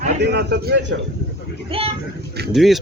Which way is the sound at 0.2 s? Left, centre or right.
Right.